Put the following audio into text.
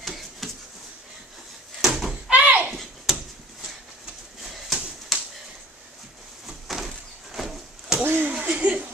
Hey!